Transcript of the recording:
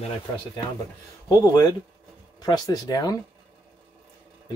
Then I press it down, but hold the lid, press this down, and